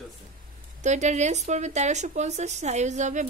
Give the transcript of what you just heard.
তো এটার রেঞ্জ পড়বে 1350, সাইজ হবে।